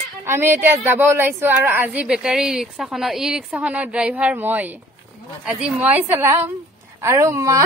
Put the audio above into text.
আমি এতিয়া যাব ওলাইছো আৰু আজি বেটাৰী ৰিক্সাখনৰ, ই ৰিক্সাখনৰ ড্ৰাইভাৰ মই। আজি মই চলাম আৰু মা।